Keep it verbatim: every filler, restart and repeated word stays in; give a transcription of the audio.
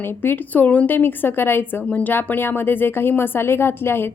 पीठ चोळून ते मिक्स करायचं, म्हणजे आपण यामध्ये जे काही मसाले घातले आहेत.